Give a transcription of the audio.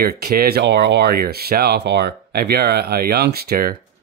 Your kids or yourself, or if you're a youngster.